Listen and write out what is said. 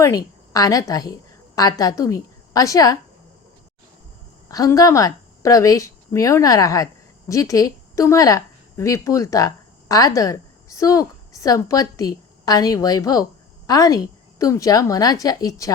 आणत आहे. आता तुम्ही अशा हंगामात प्रवेश मिळवणार आहात जिथे तुम्हाला विपुलता, आदर, सुख, संपत्ती आणि वैभव आणि तुमच्या मनाच्या इच्छा.